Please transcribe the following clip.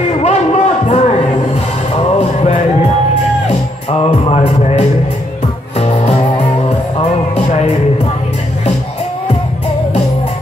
One more time. Oh baby, oh my baby, oh baby.